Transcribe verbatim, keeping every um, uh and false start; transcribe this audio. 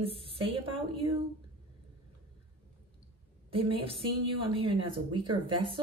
To say about you. They may have seen you, I'm hearing, as a weaker vessel.